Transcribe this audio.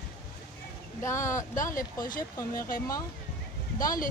Dans le projet, premièrement, dans le